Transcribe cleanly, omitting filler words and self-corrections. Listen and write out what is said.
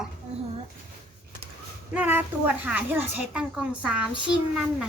อือฮะ นั่นนะตัวฐานที่เราใช้ตั้งกล้องสามชิ้นนั่นนะ